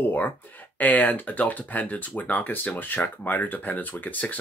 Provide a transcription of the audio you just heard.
And adult dependents would not get a stimulus check. Minor dependents would get 6.